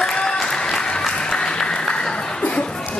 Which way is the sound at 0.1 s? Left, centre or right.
Left.